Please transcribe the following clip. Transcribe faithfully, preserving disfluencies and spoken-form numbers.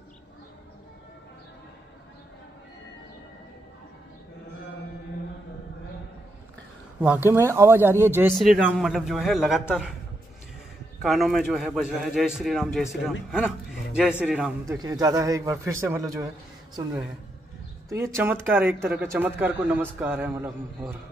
वाकई में आवाज़ आ रही है जय श्री राम, मतलब जो है लगातार कानों में जो है बज रहा है जय श्री राम जय श्री राम, है ना, जय श्री राम। देखिए ज़्यादा है, एक बार फिर से मतलब जो है सुन रहे हैं। तो ये चमत्कार, एक तरह का चमत्कार को नमस्कार है मतलब। और।